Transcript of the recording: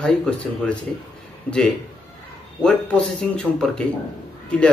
ভাই কোশ্চেন করেছে যে ওয়েট প্রসেসিং সম্পর্কে ক্লিয়ার।